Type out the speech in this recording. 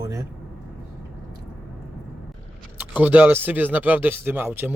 Nie? Kurde, ale syf jest naprawdę w tym aucie.